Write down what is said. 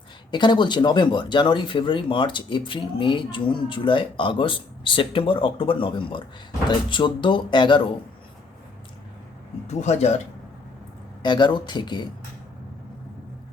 এখানে বলছে November, January, February, March, April, May, June, July, August, September, October, November. তাহলে 14/11/2011 থেকে।